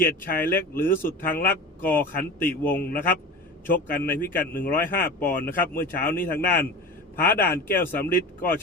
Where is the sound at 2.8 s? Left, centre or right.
Left.